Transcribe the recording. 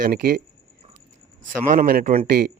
దానికి సమానమైనటువంటి.